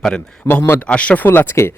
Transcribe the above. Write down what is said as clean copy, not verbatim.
পারেন। মোহাম্মদ আশরাফুল আজকে।